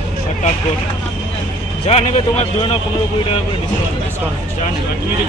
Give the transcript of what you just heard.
আর tough goat যা নেবে তোমার ধরে নাও 15-20 টাকা করে ডিসকাউন্ট। ডিসকাউন্ট। যা নেবে। আর তুমি যদি